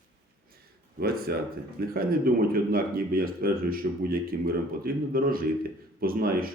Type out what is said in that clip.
20. Нехай не думають, однак, ніби я стверджую, що будь-яким миром потрібно дорожити, бо знаю, що